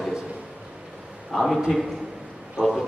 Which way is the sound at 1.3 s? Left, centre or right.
Centre.